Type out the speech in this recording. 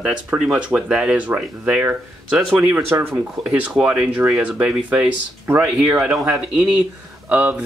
That's pretty much what that is right there. So that's when he returned from his quad injury as a babyface. Right here, I don't have any of